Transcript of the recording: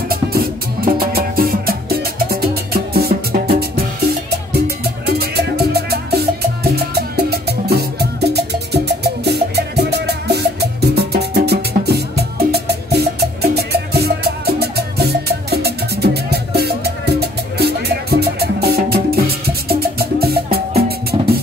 (no speech)